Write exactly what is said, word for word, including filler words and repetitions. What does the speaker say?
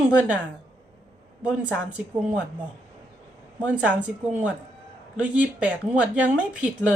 เพิ่นน่ะ บนสามสิบกว่างวดบ่ บนสามสิบกว่างวด หรือยี่สิบแปดงวดยังไม่ผิดเลย